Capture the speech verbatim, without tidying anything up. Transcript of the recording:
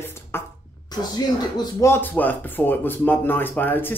I presumed it was Wadsworth before it was modernised by Otis.